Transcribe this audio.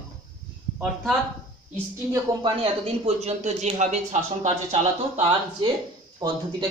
অর্থাৎ east India company এতদিন পর্যন্ত যেভাবে শাসন কার্য চালাতো তার যে পদ্ধতিটা।